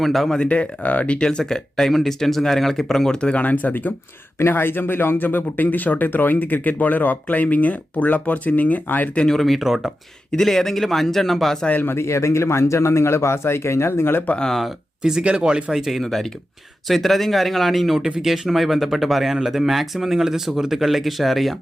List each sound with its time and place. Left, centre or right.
0.0 s speech: centre
0.3 s speech: left
3.2 s speech: left
3.4 s speech: left
4.4 s speech: left
9.1 s speech: centre
9.6 s speech: centre
10.3 s speech: centre
11.9 s a man's voice: left
15.2 s speech: right
15.7 s speech: centre